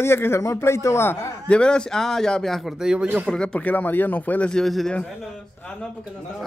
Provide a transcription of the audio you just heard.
Día que se armó el pleito, va. De veras, ah, ya me acordé. Yo, ¿por qué la María no fue? Les digo ese día. Ah, no, porque no estaba.